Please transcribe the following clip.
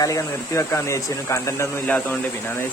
നിർത്തി വെക്കാന്ന് വെച്ചിരുന്നു, കണ്ടന്റ് ഒന്നും ഇല്ലാത്തതുകൊണ്ട്. പിന്നെ.